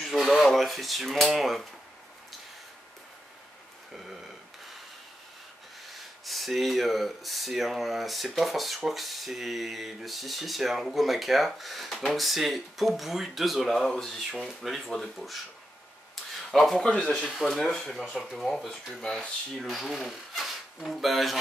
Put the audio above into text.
Zola, alors effectivement, c'est pas forcément, je crois que c'est le 6, c'est un Rougon-Macquart. Donc c'est Pot-Bouille de Zola aux éditions Le Livre de Poche. Alors pourquoi je les achète pas neufs? Et bien simplement parce que si le jour où j'ai